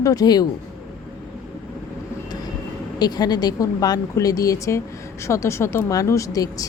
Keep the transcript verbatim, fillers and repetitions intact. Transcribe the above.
ঢেউ। এখানে দেখুন বান খুলে দিয়েছে, শত শত মানুষ দেখছে।